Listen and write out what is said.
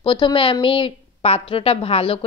প্রথমে আমি পাত্রটা ভালো করে